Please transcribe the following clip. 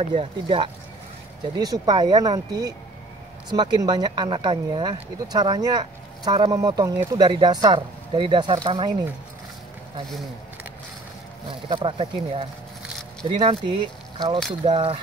Saja, tidak. Jadi supaya nanti semakin banyak anakannya, itu cara memotongnya itu dari dasar tanah ini. Nah gini. Nah kita praktekin ya. Jadi nanti kalau sudah